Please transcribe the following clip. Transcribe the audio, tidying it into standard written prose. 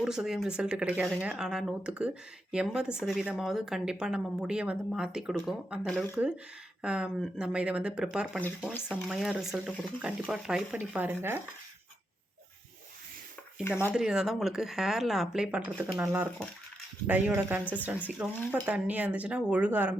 100% result கிடைக்காதுங்க. ஆனால் 100க்கு 80% கண்டிப்பாக நம்ம முடியை வந்து மாற்றி கொடுக்கும். அந்தளவுக்கு நம்ம இதை வந்து ப்ரிப்பேர் பண்ணியிருக்கோம். செம்மையாக ரிசல்ட்டும் கொடுக்கும். கண்டிப்பாக ட்ரை பண்ணி பாருங்கள். இந்த மாதிரி இருந்தால் தான் உங்களுக்கு ஹேரில் அப்ளை பண்ணுறதுக்கு நல்லாயிருக்கும். டையோட கன்சிஸ்டன்சி ரொம்ப தண்ணியாக இருந்துச்சுன்னா ஒழுக ஆரம்பிக்கும்.